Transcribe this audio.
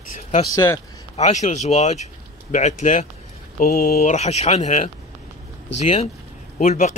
هسه 10 أزواج بعت له وراح اشحنها زين، والبقية.